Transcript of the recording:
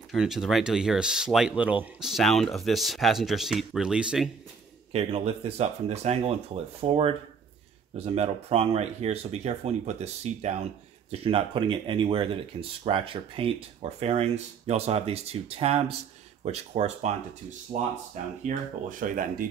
Turn it to the right till you hear a slight little sound of this passenger seat releasing. Okay, you're gonna lift this up from this angle and pull it forward. There's a metal prong right here, so be careful when you put this seat down that you're not putting it anywhere that it can scratch your paint or fairings. You also have these two tabs, which correspond to two slots down here, but we'll show you that in detail.